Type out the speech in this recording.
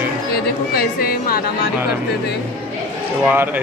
ये देखो कैसे मारा मारी करते थे। वार।